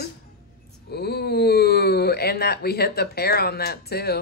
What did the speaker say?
Ooh, and that we hit the pair on that too.